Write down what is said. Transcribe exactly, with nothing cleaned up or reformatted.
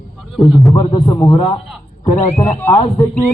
एक जबरदस्त मोहरा खऱ्या अर्थाने आज देखील.